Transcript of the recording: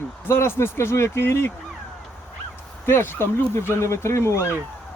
Зараз не скажу, який рік. Теж там люди вже не витримували.